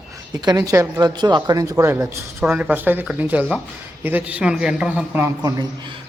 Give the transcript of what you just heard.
ఇక్కడ నుంచి వెళ్ళచ్చు, అక్కడి నుంచి కూడా వెళ్ళచ్చు. చూడండి, ఫస్ట్ అయితే ఇక్కడ నుంచి వెళ్దాం. ఇది వచ్చేసి మనకి ఎంట్రన్స్ అనుకున్నాం అనుకోండి.